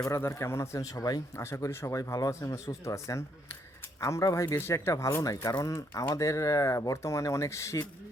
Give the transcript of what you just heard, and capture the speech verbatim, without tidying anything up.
Brother, কেমন আছেন সবাই? আশা করি সবাই ভালো আছেন এবং সুস্থ আছেন। আমরা ভাই বেশি একটা ভালো নাই, কারণ আমাদের বর্তমানে অনেক শীত।